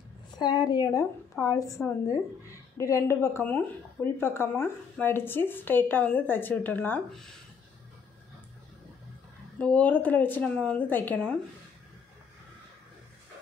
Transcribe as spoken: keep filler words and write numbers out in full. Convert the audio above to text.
சாரியோட ஃபால்ஸை வந்து இப்படி ரெண்டு பக்கமும் உள் பக்கமாக மடித்து ஸ்ட்ரெயிட்டாக வந்து தைச்சி விட்டுடலாம். இந்த ஓரத்தில் வச்சு நம்ம வந்து தைக்கணும்.